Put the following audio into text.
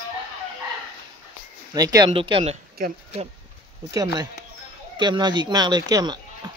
ไหนแก้มดูแก้มหน่อยแก้มแก้มดูแก้มหน่อย แก้มน่าหยิกมากเลยแก้มอ่ะ